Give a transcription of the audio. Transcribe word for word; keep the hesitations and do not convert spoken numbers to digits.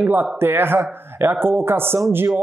Inglaterra é a colocação de